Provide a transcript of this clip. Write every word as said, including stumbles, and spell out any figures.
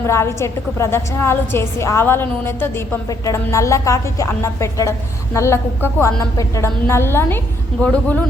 రావి చెట్టుకు ప్రదక్షిణాలు చేసి ఆవాల నూనెతో దీపం పెట్టడం, నల్ల కాకికి అన్నం పెట్టడం, నల్ల కుక్కకు అన్నం పెట్టడం, నల్లని గొడుగులు.